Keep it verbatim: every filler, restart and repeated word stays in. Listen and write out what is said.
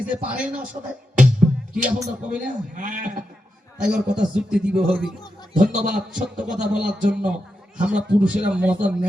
যে পারে না সদাই কি এখন তো কবি না? হ্যাঁ। তাই ওর কথা যুক্তি দিব হবে। ধন্যবাদ সত্য কথা বলার জন্য। আমরা পুরুষেরা মজা।